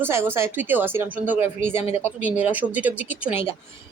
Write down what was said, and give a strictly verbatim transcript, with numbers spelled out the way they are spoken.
গুছায় গোছায় থুইতেও আসছিলাম সুন্দর করে ফ্রিজে। আমি কতদিন ধরে সবজি টবজি কিচ্ছু নাই গা।